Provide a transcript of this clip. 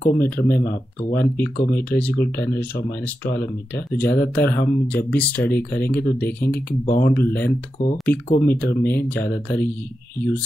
Picometre में माप, तो 1 picometre is equal 10⁻¹² metre. तो ज्यादातर हम जब भी स्टडी करेंगे तो देखेंगे कि बॉन्ड लेंथ को पिकोमीटर में ज्यादातर यूज।